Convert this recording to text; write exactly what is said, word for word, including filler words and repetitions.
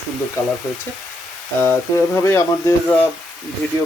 সুন্দর কালার হয়েছে। তো এভাবেই আমাদের ভিডিও।